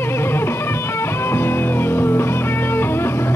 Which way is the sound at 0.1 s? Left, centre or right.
Left.